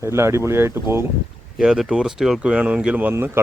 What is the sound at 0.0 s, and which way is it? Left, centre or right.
Speech, right.